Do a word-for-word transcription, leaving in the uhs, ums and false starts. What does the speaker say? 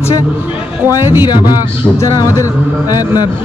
হচ্ছে কয়েদিরা বা যারা আমাদের।